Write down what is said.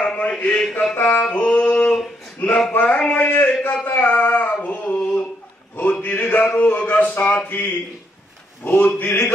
एकता भो, नपाम एकता भो, भो दीर्घ रोग साथी, भो दीर्घ।